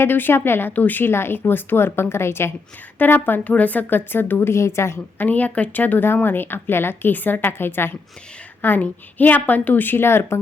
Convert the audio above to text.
त्या दिवशी आपल्याला तुळशीला एक वस्तू अर्पण करायची आहे. तर आपण थोडंसं कच्चं दूध घ्यायचं आहे आणि या कच्च्या दुधामध्ये आपल्याला केसर टाकायचं आहे आणि हे आपण तुळशीला अर्पण.